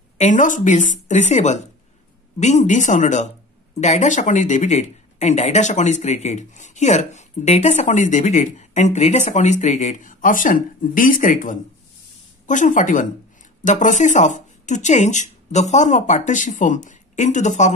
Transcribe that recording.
Endorsed bills receivable being dishonoured, dash account is debited and dash account is credited. Here, debtors account is debited and creditors account is credited. Option D is correct one. Question 41. The process of to change the form of partnership firm into the form